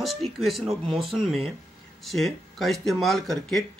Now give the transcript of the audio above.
First equation of motion में से का इस्तेमाल करके।